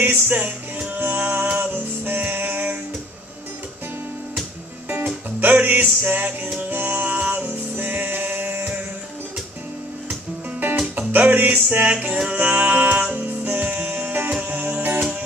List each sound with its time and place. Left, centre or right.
0.0 s music: right
4.8 s music: right
11.0 s music: right